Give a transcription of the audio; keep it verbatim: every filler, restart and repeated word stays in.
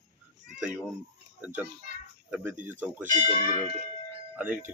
इथं येऊन त्यांच्या तब्येतीची चौकशी करून गेलो होतो. अनेक.